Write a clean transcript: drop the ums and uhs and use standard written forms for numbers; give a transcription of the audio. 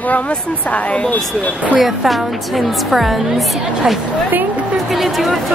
We're almost inside. Almost there. We have found Tin's friends. I think they're gonna do a